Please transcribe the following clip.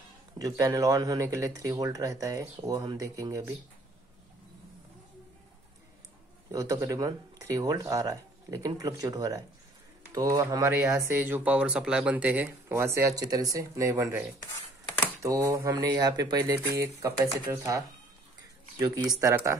जो panel on होने के लिए 3 वोल्ट रहता है वो हम देखेंगे अभी। वो तकरीबन 3 वोल्ट आ रहा है, लेकिन फ्लक्चुएट हो रहा है। तो हमारे यहाँ से जो पावर सप्लाई बनते हैं वहाँ से अच्छी तरह से नहीं बन रहे। तो हमने यहाँ पे पहले भी एक कैपेसिटर था जो कि इस तरह का।